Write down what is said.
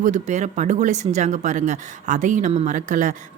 20 பேரை படுகொலை செஞ்சாங்க பாருங்கள், அதையும் நம்ம மறக்கலை.